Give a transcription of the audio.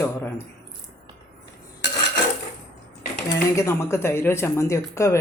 ചോറാണ്. വേണമെങ്കിൽ നമുക്ക് തൈരോ ചമ്മന്തിയൊക്കെ.